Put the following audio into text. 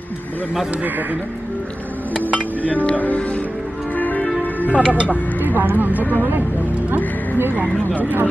मलाई मासु चाहिँ पर्दैन, बिरयानी चाहिँ। बाबाको त्यही भाँडामा हुन्छ तपाईँलाई? मेरो भाँडामा हुन्छ।